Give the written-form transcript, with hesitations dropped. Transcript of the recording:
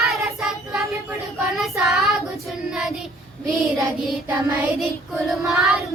వారసత్వం ఇప్పుడు కొనసాగుచున్నది. వీరగీతమై దిక్కులు మారు.